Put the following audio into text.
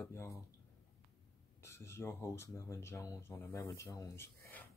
Y'all? This is your host, Melvin Jones, on the Melvin Jones.